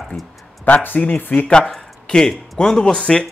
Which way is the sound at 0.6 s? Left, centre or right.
Left.